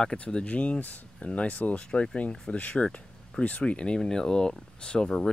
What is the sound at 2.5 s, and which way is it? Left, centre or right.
A man's voice, left.